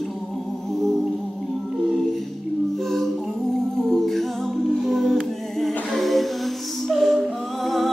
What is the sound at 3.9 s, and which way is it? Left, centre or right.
A capella, centre.